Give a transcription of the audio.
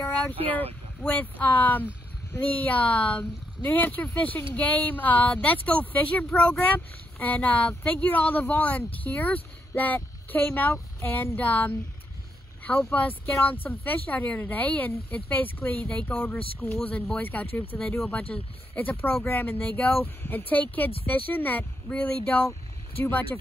We're out here with the New Hampshire Fish and Game Let's Go Fishing program, and thank you to all the volunteers that came out and help us get on some fish out here today. And it's basically they go to schools and Boy Scout troops, and they do a bunch of, it's a program, and they go and take kids fishing that really don't do much of